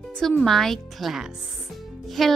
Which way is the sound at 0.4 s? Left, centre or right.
Centre.